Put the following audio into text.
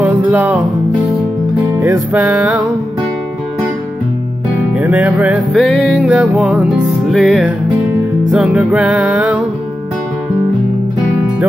Was lost is found, and everything that once lived is underground.